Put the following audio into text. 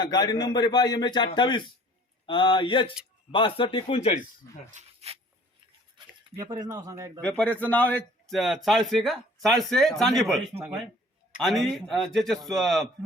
गाडी नंबर आहे पहा MH 28 H 6239. व्यापाऱ्याचं नाव सांगा एकदा. व्यापाऱ्याचं नाव आहे चाळसे का चाळसे चांगेफळ आणि ज्याचे.